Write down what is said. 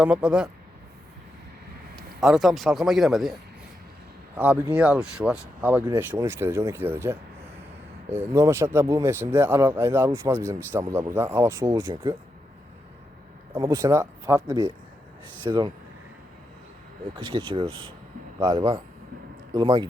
Damlatmada arı tam salkıma giremedi. Abi gün yine arı uçuşu var. Hava güneşli, 13 derece, 12 derece. Normal şartlar bu mevsimde Aralık ayında arı uçmaz bizim İstanbul'da burada. Hava soğur çünkü. Ama bu sene farklı bir sezon, kış geçiriyoruz galiba. Ilıman gidiyor.